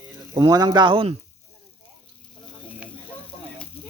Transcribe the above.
Kumuha ng dahon.